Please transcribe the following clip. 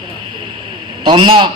തന്ന.